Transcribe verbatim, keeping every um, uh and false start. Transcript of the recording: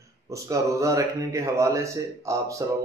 उसका रोज़ा रखने के हवाले से आप सल्लल्लाहु।